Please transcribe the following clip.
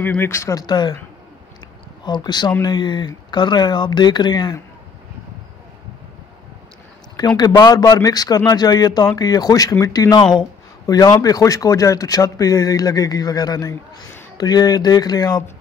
भी मिक्स करता है, आपके सामने ये कर रहा है, आप देख रहे हैं। क्योंकि बार बार मिक्स करना चाहिए ताकि ये खुश्क मिट्टी ना हो और यहाँ पे खुश्क हो जाए तो छत पे ये लगेगी वगैरह नहीं। तो ये देख लें आप।